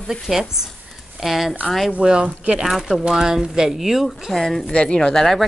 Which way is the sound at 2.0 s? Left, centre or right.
Right.